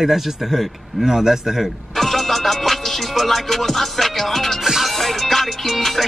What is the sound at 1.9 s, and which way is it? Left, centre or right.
Music, centre.